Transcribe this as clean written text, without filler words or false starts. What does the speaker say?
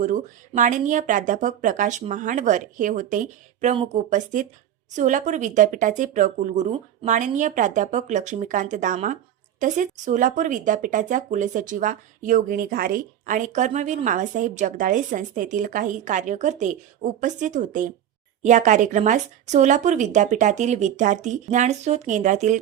गुरु माननीय प्राध्यापक प्रकाश महाणवर हे होते. प्रमुख उपस्थित सोलापूर विद्यापीठाचे प्रकुलगुरू माननीय प्राध्यापक लक्ष्मीकांत दामा, तसेच सोलापूर विद्यापीठाच्या कुलसचिवा योगिनी घारे आणि कर्मवीर मामासाहेब जगदाळे संस्थेतील काही कार्यकर्ते उपस्थित होते. या कार्यक्रमास सोलापूर विद्यापीठातील विद्यार्थी, ज्ञानस्रोत केंद्रातील.